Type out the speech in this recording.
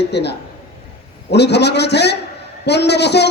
না। উনি ক্ষমা করেছেন 15 বছর।